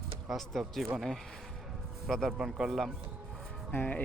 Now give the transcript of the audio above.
বাস্তব জীবনে পদার্পণ করলাম। হ্যাঁ।